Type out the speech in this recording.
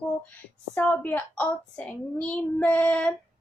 Sobie ocenimy.